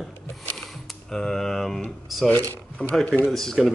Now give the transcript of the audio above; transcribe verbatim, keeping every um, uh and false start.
Um, so I'm hoping that this is going to